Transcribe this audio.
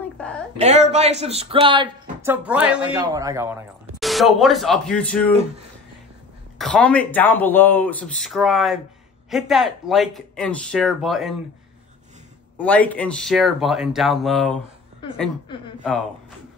Like that. Everybody subscribe to Briley. I got one. I got one. I got one. So what is up, YouTube? Comment down below, subscribe, hit that like and share button. Like and share button down low. And oh.